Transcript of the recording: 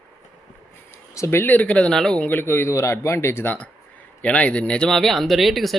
So bill இருக்கிறதுனால உங்களுக்கு இது ஒரு அட்வான்டேஜ் தான். ஏன்னா இது நிஜமாகவே அந்த ரேட்டுக்கு.